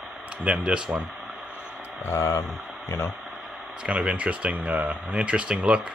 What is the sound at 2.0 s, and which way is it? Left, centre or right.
Speech, left.